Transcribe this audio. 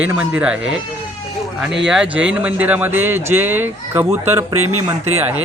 जैन मंदिर आहे आणि या जैन मंदिरामध्ये जे कबूतर प्रेमी मंत्री आहेत.